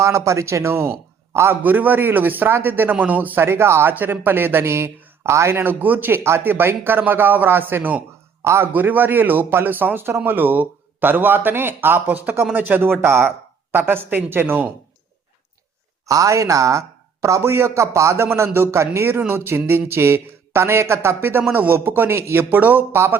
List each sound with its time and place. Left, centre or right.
0.0 s a man's voice: right
8.4 s a man's voice: right
8.7 s a man's voice: right
16.0 s a man's voice: right